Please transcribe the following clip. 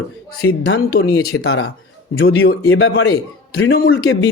সিদ্ধান্ত নিয়েছে তারা। যদিও এ ব্যাপারে তৃণমূলকে।